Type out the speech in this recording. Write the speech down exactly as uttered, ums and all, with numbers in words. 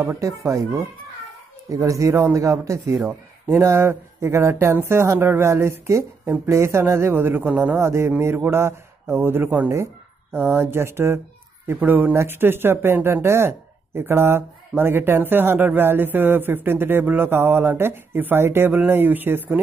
కాబట్టి ఫైవ్, ఇక్కడ జీరో ఉంది కాబట్టి జీరో. నేను ఇక్కడ టెన్స్ హండ్రెడ్ వాల్యూస్కి నేను ప్లేస్ అనేది వదులుకున్నాను, అది మీరు కూడా వదులుకోండి. జస్ట్ ఇప్పుడు నెక్స్ట్ స్టెప్ ఏంటంటే ఇక్కడ మనకి tens hundred values fifteenth టేబుల్లో కావాలంటే ఈ ఫైవ్ టేబుల్నే యూజ్ చేసుకుని.